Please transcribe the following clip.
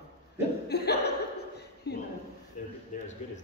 Yeah. You know. They're as good as.